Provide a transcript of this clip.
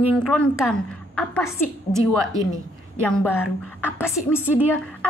Menyinkronkan apa sih jiwa ini yang baru, apa sih misi dia,